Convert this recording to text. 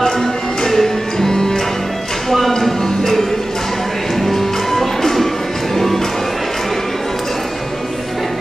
1, 2, 3, 1, 2, 3, 1, 2, 3.